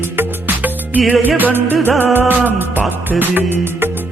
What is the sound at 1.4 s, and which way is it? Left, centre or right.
Music of bollywood, right.